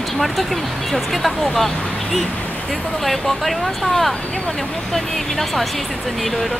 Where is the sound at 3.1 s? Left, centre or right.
Centre.